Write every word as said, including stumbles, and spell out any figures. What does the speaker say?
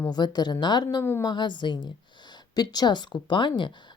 Ветеринарному магазині. Під час купання.